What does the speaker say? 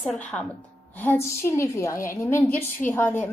الحامض. هذا الشيء اللي فيها، يعني ما نديرش فيها.